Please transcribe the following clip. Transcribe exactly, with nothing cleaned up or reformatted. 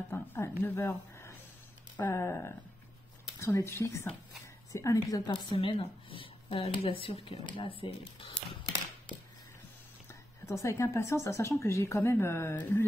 Matin à neuf heures euh, sur Netflix. C'est un épisode par semaine. Euh, je vous assure que là, c'est... J'attends ça avec impatience, sachant que j'ai quand même euh, lu.